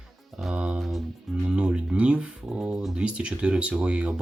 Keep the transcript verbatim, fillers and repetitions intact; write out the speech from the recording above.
нуль днів, о, двісті чотири всього гігабайти.